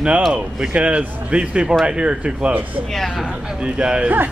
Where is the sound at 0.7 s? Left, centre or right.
Right.